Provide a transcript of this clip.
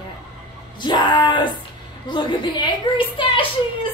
Yes! Look at the angry stashies!